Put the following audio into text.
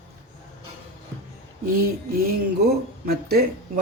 ಈ ಇಂಗು ಮತ್ತು.